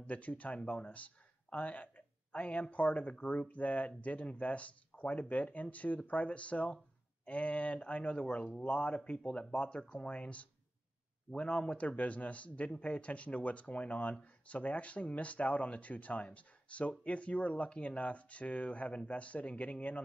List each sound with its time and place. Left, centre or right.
0.0 s speech: left